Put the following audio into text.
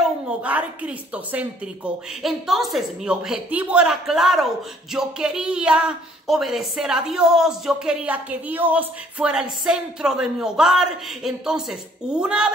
Un hogar cristocéntrico. Entonces mi objetivo era claro, yo quería obedecer a Dios, yo quería que Dios fuera el centro de mi hogar. Entonces, una